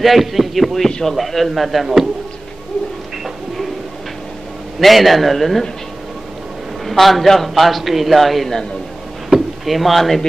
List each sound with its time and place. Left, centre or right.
0.0 s a man's voice: centre
0.8 s a man's voice: centre
1.1 s a man's voice: centre
4.7 s a man's voice: centre
6.9 s a man's voice: centre
9.7 s a man's voice: centre